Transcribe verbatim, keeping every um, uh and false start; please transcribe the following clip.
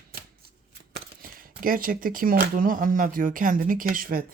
Gerçekte kim olduğunu anla diyor. Kendini keşfet.